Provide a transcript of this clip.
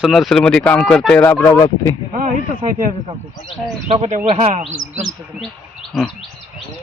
नर्सरीमध्ये काम करते, राब राब राबते. हा, इथंच आहे ते काकू. हा, जमतं. हं.